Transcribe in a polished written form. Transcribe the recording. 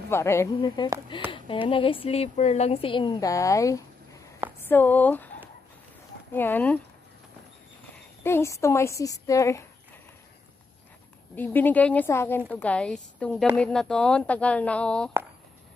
Pa rin. Ayan na guys, slipper lang si Inday. So, ayan. Thanks to my sister. Binigay niya sa akin to guys. Itong damit na to, tagal na oh.